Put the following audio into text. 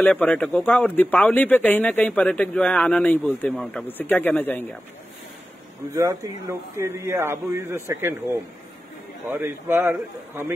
है पर्यटकों का और दीपावली पे कहीं ना कहीं पर्यटक जो है आना नहीं भूलते माउंट आबू से, क्या कहना चाहेंगे आप? गुजराती लोग के लिए Abu is a second home और इस बार हम।